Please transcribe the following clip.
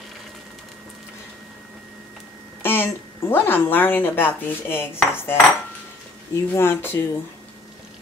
And what I'm learning about these eggs is that you want to